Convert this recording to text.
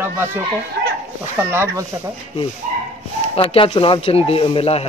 वासियों को उसका लाभ मिल सके। क्या चुनाव चिन्ह मिला है?